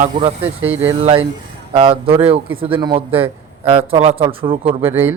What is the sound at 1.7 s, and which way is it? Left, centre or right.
Speech, right.